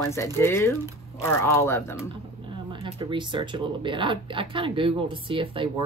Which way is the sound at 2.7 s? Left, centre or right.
Centre.